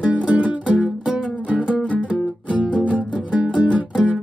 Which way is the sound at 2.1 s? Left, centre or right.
Right.